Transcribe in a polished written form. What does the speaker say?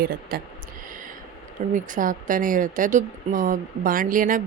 ಇರುತ್ತೆ. ಮಿಕ್ಸ್ ಆಗ್ತಾನೆ ಇರುತ್ತೆ. ಅದು ಬಾಣಲಿಯನ್ನು.